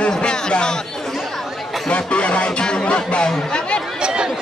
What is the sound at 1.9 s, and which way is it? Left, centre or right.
Speech, left.